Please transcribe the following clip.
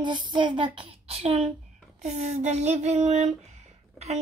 This is the kitchen. This is the living room. And